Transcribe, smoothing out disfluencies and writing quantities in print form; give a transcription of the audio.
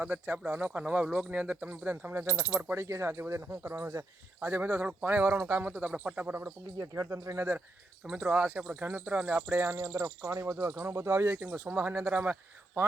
સ્વાગત છે આપણે અનોખા નવા વ્લોગની અંદર. તમને બધાને તમને જોઈને ખબર પડી ગઈ છે આજે બધાને શું કરવાનું છે. આજે મિત્રો થોડુંક પાણી વાળવાનું કામ હતું, તો આપણે ફટાફટ આપણે પૂગી ગયા ઘેરતંત્રની અંદર. તો મિત્રો, આ છે આપણે ઘેરતંત્ર અને આપણે આની અંદર પાણી બધું ઘણું બધું આવી જાય, કેમ કે ચોમાસાની અંદર આમાં.